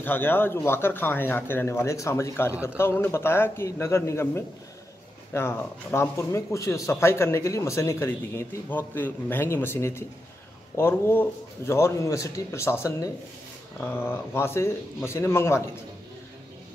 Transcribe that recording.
देखा गया जो वाकर खां है यहाँ के रहने वाले एक सामाजिक कार्यकर्ता, उन्होंने बताया कि नगर निगम में यहाँ रामपुर में कुछ सफाई करने के लिए मशीनें खरीदी गई थी, बहुत महंगी मशीनें थी और वो जौहर यूनिवर्सिटी प्रशासन ने वहाँ से मशीनें मंगवा ली थी।